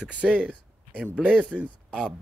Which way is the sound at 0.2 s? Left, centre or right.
Right.